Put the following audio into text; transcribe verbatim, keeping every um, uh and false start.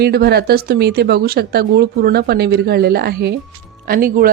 मिनिटभरातच तुम्ही इथे बघू शकता गूळ पूर्णपणे विरघळलेला आहे आणि गुळा.